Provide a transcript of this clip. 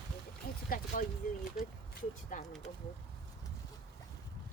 배추까지 뭐 이거 좋지도 않은 거 뭐.